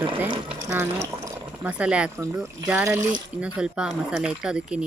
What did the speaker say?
ನಾನು ಮಸಾಲೆ ಹಾಕ್ಕೊಂಡು ಜಾರಲ್ಲಿ ಇನ್ನೂ ಸ್ವಲ್ಪ ಮಸಾಲೆ ಇತ್ತು, ಅದಕ್ಕೆ.